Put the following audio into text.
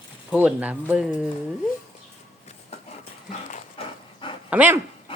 พูดนะเบื้อ เอาแม่ม